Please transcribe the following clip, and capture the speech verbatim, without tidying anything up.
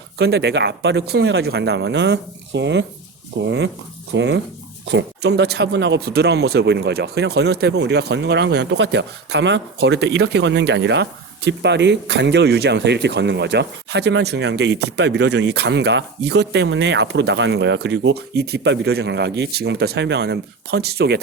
그런데 내가 앞발을 쿵 해가지고 간다면은 쿵, 쿵, 쿵, 쿵. 좀 더 차분하고 부드러운 모습을 보이는 거죠. 그냥 걷는 스텝은 우리가 걷는 거랑 그냥 똑같아요. 다만 걸을 때 이렇게 걷는 게 아니라 뒷발이 간격을 유지하면서 이렇게 걷는 거죠. 하지만 중요한 게 이 뒷발 밀어주는 이 감각, 이것 때문에 앞으로 나가는 거예요. 그리고 이 뒷발 밀어주는 감각이 지금부터 설명하는 펀치 쪽에.